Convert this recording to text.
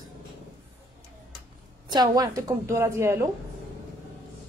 حتى هو نعطيكم الدورة ديالو.